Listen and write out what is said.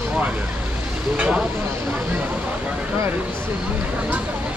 Olha, do lado. Cara, isso é muito.